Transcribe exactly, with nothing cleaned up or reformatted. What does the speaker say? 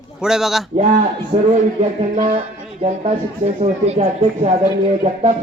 पुढे बघा. या सर्व विद्यार्थ्यांना जनता शिक्षण संस्थेचे अध्यक्ष आदरणीय जगताप.